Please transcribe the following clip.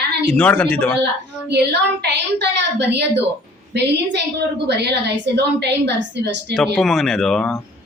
ಇದ್ ನೋಡ್ಕೊಂತಿದ್ದವ? ಎಲ್ಲೋ ಒಂದ್ ಟೈಮ್ ತಾನೇ ಅವ್ರು ಬರೆಯೋದು. ಬೆಳಗಿನ ಸಾಯಂಕಾಲವರೆಗೂ ಬರೆಯಲ್ಲ ಗೈಸ್, ಎಲ್ಲೋ ಒಂದ್ ಟೈಮ್ ಬರ್ಸ್ತೀವಿ ಅಷ್ಟೇ. ತಪ್ಪು ಮಗನೇ ಅದು.